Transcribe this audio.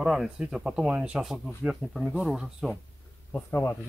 Выравнивается, видите, а потом они сейчас вот тут верхние помидоры уже все плосковаты.